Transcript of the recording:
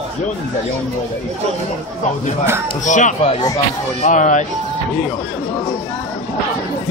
4じゃ4号でいい。よっしゃ。 4番。 Alright. いいよ。